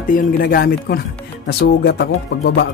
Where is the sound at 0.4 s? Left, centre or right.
Left.